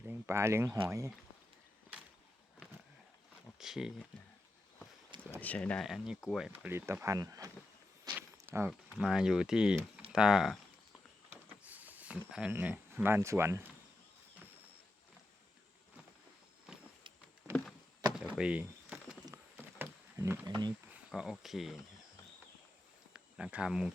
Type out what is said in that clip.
เลี้ยงปลาเลี้ยงหอย โอเคนะ สวยใช้ได้ อันนี้กล้วยผลิตภัณฑ์ ก็มาอยู่ที่ท่า อันนี้บ้านสวน เดี๋ยวไป อันนี้ก็โอเคนะ หลังคามุง